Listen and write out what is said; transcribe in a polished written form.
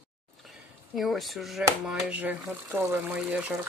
І ось уже майже готове моє.